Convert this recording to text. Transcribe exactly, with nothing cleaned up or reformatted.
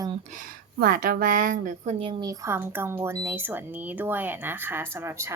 หวาดระแวง หรือคุณยังมีความกังวลในส่วนนี้ด้วยนะคะสำหรับชาว